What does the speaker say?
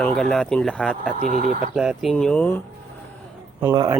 Tanggal natin lahat at ililipat natin yung mga